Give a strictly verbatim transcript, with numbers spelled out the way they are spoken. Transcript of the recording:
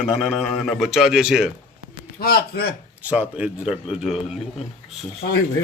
નાના નાના નાના બચ્ચા જે છે. સાત છે. સાત એ જરાક જ લ્યો ને. પાણી.